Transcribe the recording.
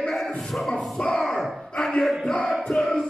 Amen, from afar, and your daughters.